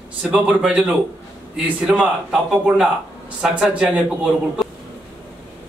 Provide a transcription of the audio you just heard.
సింహపురి ప్రజలు ఈ సినిమా తప్పకుండా సక్సెస్ చేయాలని చెప్పి కోరుకుంటూ.